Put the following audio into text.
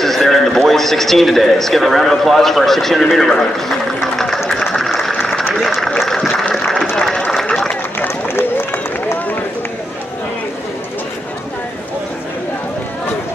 They're in the boys 16 today. Let's give a round of applause for our 1600 meter runners.